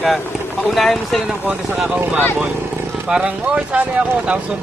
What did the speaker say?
Ka, paunahin mo sila ng konti sa kakahumabol. Parang, oy, sali ako. Tapos.